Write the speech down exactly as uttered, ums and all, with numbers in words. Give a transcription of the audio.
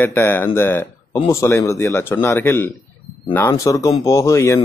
கேட்ட அந்த உம்மு சுலைம் ரலியல்லாஹு சொன்னார்கள், நான் சொர்க்கம் போக என்